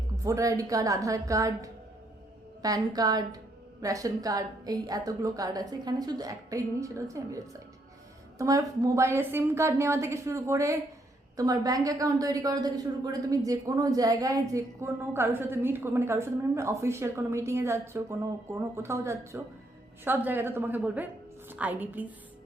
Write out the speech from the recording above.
Voter ID card, Aadhaar card, PAN card, ration card, এই এতগুলো card আছে। এখানে শুধু একটাই জিনিস, সেটা হচ্ছে এমিরেটস আইডি। তোমার মোবাইলে সিম কার্ড নেওয়া থেকে শুরু করে, তোমার ব্যাঙ্ক অ্যাকাউন্ট তৈরি করা থেকে শুরু করে, তুমি যে কোনো জায়গায় যে কোনো কারোর সাথে মিট, মানে কারোর সাথে মানে অফিসিয়াল কোনো মিটিংয়ে যাচ্ছ, কোনো কোনো কোথাও যাচ্ছ, সব জায়গাতে তোমাকে বলবে আইডি প্লিজ।